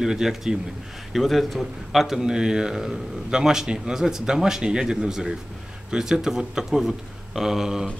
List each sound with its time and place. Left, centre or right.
0.0 s speech: centre